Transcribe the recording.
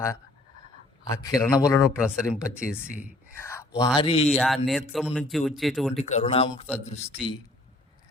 ఆ కిరణములను ప్రసరింపచేసి వారి ఆ నేత్రము నుంచి వచ్చేటువంటి కరుణామృత దృష్టి.